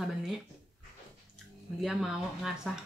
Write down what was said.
Beni dia mau ngasah.